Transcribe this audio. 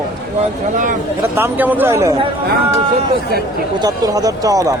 এটার দাম কেমন চাইলে? 75,000 চাওয়া দাম।